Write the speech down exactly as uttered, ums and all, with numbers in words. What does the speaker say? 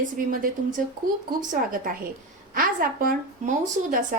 रेसिपीमध्ये तुमचं खूप खूप स्वागत आहे. आज आपण मऊसूद असा.